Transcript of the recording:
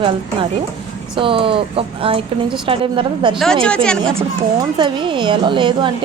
వెళ్తున్నారు. సో ఇక్కడ నుంచి స్టార్ట్ అయిన తర్వాత దర్శనం అయిపోయింది. అప్పుడు ఫోన్స్ అవి ఎలా లేదు అంటే.